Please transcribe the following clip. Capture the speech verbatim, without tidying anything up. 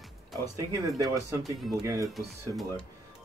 I was thinking that there was something in Bulgarian that was similar.